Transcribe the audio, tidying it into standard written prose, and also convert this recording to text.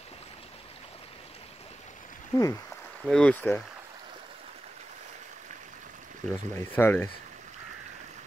Me gusta. Los maizales.